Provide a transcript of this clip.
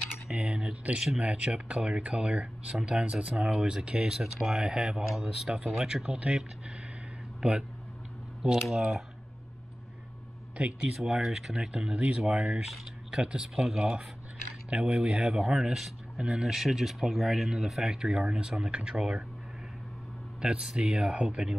And they should match up color to color. Sometimes that's not always the case. That's why I have all this stuff electrical taped. But we'll take these wires, connect them to these wires, cut this plug off. That way we have a harness, and then this should just plug right into the factory harness on the controller. That's the hope anyway.